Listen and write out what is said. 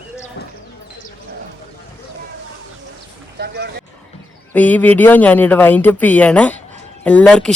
അപ്പോൾ ഈ വീഡിയോ ഞാനിവിടെ വൈൻഡപ്പ് ചെയ്യാണ്. എല്ലാവർക്കും.